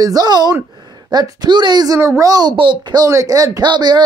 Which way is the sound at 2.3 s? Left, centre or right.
Right.